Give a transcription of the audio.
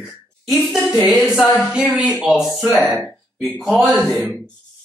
If the tails are heavy or flat, we call them